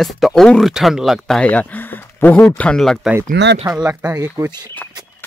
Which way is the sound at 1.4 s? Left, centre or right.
Left.